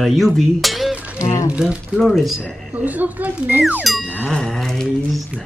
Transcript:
UV and the fluorescent. Those look like lenses. Nice.